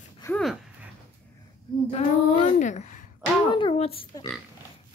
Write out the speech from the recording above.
Huh. I wonder what's the...